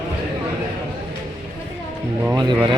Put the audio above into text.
బాగుంది.